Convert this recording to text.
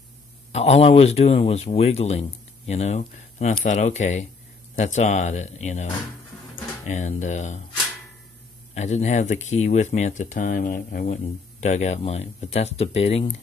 All I was doing was wiggling, you know, and I thought, okay, that's odd, you know, and I didn't have the key with me at the time. I went and dug out my, but that's the bitting.